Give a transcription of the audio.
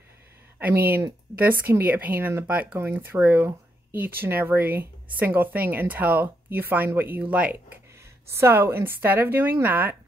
I mean, this can be a pain in the butt going through each and every single thing until you find what you like. So instead of doing that,